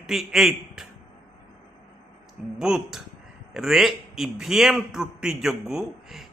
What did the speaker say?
8 ବୁଥରେ ଇଭିଏମ୍ ତ୍ରୁଟି ଯୋଗୁଁ।